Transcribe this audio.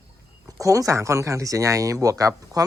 โครงสร้างค่อนข้างที่จะใหญ่บวกกับความ